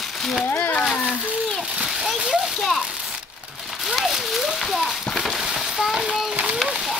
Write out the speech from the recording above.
Yeah. See, what you get? What you get? Simon, you get.